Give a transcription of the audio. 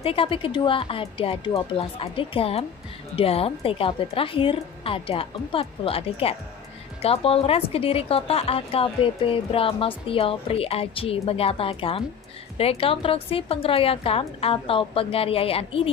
TKP kedua ada 12 adegan, dan TKP terakhir ada 40 adegan. Kapolres Kediri Kota AKBP Bramastyo Priaji mengatakan, rekonstruksi pengeroyokan atau penganiayaan ini